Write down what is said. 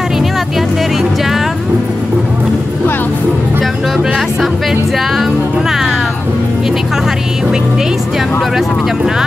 Hari ini latihan dari jam 12 sampai jam 6. Ini kalau hari weekdays jam 12 sampai jam 6.